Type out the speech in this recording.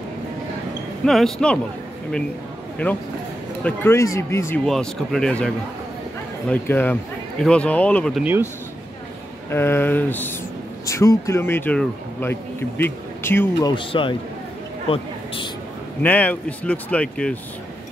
No, it's normal. I mean, like crazy busy was a couple of days ago. Like it was all over the news. As 2 kilometer like big queue outside, but now it looks like it's